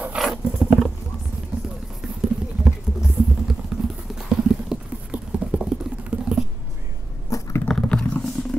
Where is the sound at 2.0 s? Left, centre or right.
Centre.